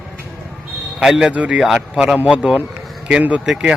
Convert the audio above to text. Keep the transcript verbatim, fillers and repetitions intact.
খালিয়াজুড়ি আটপাড়া মদন কেন্দ্র থেকে।